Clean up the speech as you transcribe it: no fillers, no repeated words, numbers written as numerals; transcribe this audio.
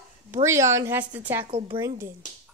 Breon has to tackle Brendan.